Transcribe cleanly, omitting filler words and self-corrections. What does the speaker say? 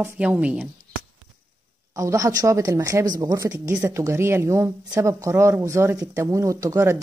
يوميا. أوضحت شعبة المخابز بغرفة الجيزة التجارية اليوم سبب قرار وزارة التموين والتجارة.